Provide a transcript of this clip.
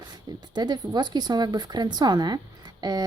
Wtedy włoski są jakby wkręcone.